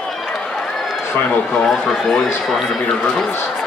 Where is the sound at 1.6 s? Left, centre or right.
Centre.